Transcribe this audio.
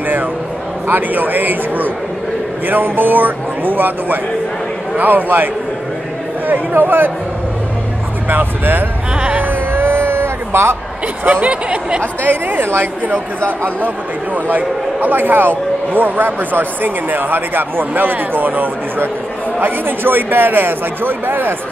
Now, out of your age group. Get on board or move out the way. And I was like, hey, you know what? I can bounce to that. I can bop. So I stayed in, like, you know, because I love what they're doing. Like, I like how more rappers are singing now, how they got more melody going on with these records. Like, even Joey Badass. Like, Joey Badass.